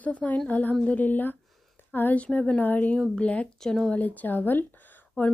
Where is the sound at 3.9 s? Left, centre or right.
Left.